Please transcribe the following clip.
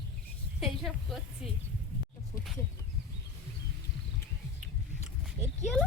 এইসব করছি। ফুটছে। এ কি হলো?